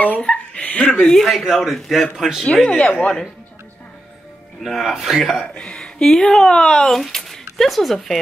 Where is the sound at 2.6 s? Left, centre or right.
Left.